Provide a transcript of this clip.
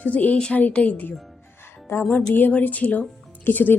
শুধু এই শাড়িটাই দিও। তা আমার বিয়ে বাড়ি ছিল কিছুদিন।